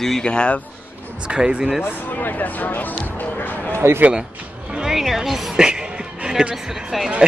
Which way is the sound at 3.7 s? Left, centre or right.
Right.